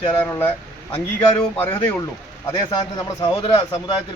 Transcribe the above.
ചേരാനുള്ള അംഗീകാരവും അർഹതയുള്ളൂ. അതേ സ്ഥാനത്ത് നമ്മുടെ സഹോദര സമുദായത്തിൽ.